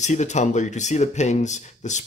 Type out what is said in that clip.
See the tumbler, you can see the pins, the